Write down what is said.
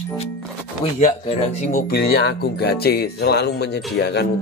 Pihak garasi mobilnya Agung Gace selalu menyediakan.